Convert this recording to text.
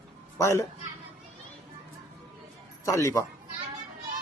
पाहिलं, चालली पा.